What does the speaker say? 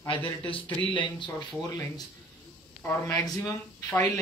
Either it is 3 lengths or 4 lengths or maximum 5